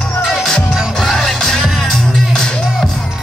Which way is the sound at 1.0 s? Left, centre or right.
Centre.